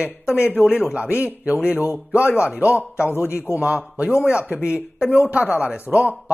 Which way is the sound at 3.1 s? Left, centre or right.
Left.